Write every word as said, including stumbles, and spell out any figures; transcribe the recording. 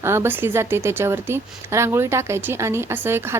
बसली जाते त्याच्यावरती रांगोळी टाकायची आणि असं एक हात.